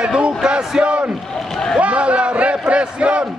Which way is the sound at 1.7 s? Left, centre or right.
Right.